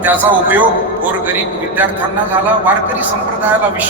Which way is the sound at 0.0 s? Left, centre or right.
Centre.